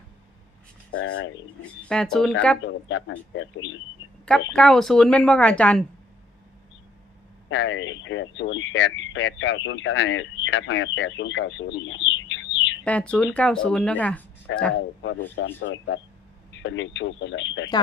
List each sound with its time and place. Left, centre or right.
0.9 s speech: left
1.8 s a woman's voice: centre
2.6 s speech: left
4.3 s a woman's voice: centre
7.5 s speech: left
12.8 s a woman's voice: centre
14.5 s speech: left